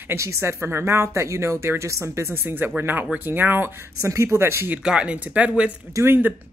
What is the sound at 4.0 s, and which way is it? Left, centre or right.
Speech, right.